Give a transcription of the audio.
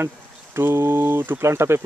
To plant up a